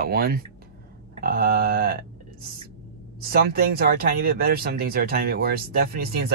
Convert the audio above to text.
One. Some things are a tiny bit better, some things are a tiny bit worse. Definitely seems